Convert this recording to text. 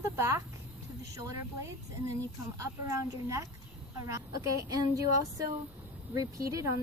The back to the shoulder blades, and then you come up around your neck, around. Okay, and you also repeat it on.